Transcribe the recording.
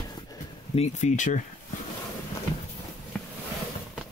Neat feature.